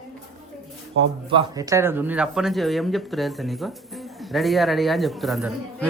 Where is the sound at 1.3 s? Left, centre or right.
Centre.